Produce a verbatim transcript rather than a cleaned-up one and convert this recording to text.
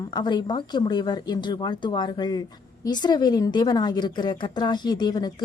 அவரை பாக்கியமுடையவர் என்று வாழ்த்துவார்கள். இஸ்ரவேலின் தேவனாயிருக்கிற கர்த்தராகிய தேவனுக்கு.